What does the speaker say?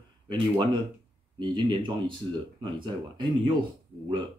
哎，你玩了，你已经连庄一次了，那你再玩，哎，你又胡了。